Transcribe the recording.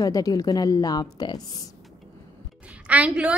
Sure that you're gonna love this. And glow.